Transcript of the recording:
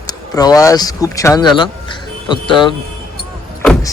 प्रवास खूप छान झाला, फक्त.